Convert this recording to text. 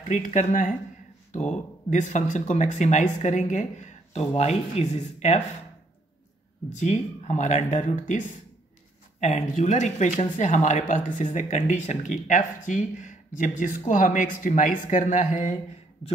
Treat करना है, तो this function को मैक्सिमाइज करेंगे तो y is f g हमारा under root this, and Euler equation से हमारे पास this is the condition कि एफ जी जब जिसको हमें एक्सट्रीमाइज करना है, जो।